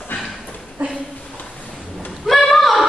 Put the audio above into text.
Ma è morto!